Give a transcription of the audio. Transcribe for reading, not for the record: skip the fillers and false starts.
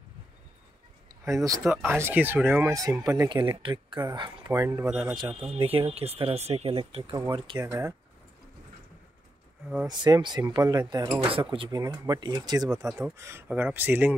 हाय दोस्तों, आज की इस वीडियो में सिंपल एक इलेक्ट्रिक का पॉइंट बताना चाहता हूँ। देखिएगा किस तरह से एक इलेक्ट्रिक का वर्क किया गया। सेम सिंपल रहता है, वैसा कुछ भी नहीं। बट एक चीज़ बताता हूँ, अगर आप सीलिंग